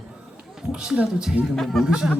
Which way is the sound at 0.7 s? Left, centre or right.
Centre.